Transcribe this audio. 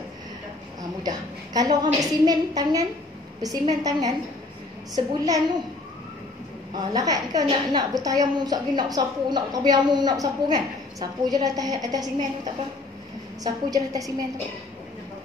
Mudah. Kalau orang bersimen tangan sebulan tu, larat ke nak bertayamum, nak sapu, nak tayamum, nak sapu kan? Sapu je lah atas simen tu, tak apa. Sapu je lah atas simen tu.